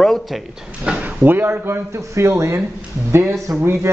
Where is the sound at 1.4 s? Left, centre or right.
Right.